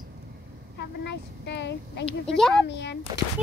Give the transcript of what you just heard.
Have a nice day. Thank you for coming.